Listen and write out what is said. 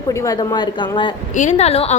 பிடிவாதமாக இருக்காங்க. இருந்தாலும்.